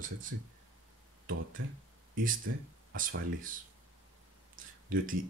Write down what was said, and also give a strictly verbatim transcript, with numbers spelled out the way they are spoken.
Έτσι, τότε είστε ασφαλείς. Διότι